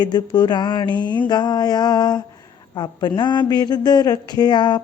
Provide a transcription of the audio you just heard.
پرانی گایا، اپنا برد رکھیا۔